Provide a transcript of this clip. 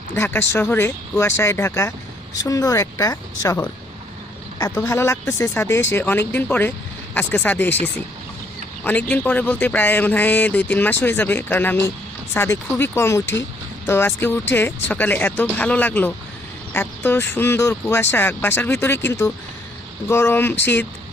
ঢাকা শহরে কুয়াশায় ঢাকা সুন্দর একটা শহর। এত ভালো লাগতেছে ছাদে এসে। অনেক দিন পরে আজকে ছাদে এসেছি। অনেক দিন পরে বলতে প্রায় মনে হয় 2-3 মাস হয়ে যাবে, কারণ আমি ছাদে খুবই কম উঠি। তো আজকে উঠে সকালে এত ভালো লাগলো, এত সুন্দর কুয়াশা। বাসার ভিতরে কিন্তু গরম শীত।